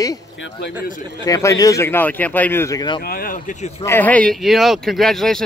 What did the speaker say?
Can't play music. Can't play music. No, can't play music. No. Yeah, it'll get you thrown. Hey, you know, congratulations.